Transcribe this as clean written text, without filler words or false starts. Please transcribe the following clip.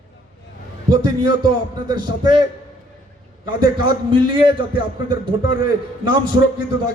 প্রতিনিয়ত আপনাদের সাথে কাঁধে কাঁধ মিলিয়ে যাতে আপনাদের ভোটারের নাম সুরক্ষিত থাকে।